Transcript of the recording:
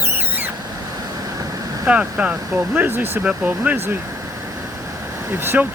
Так, пооблизуй себе, пооблизуй. І все.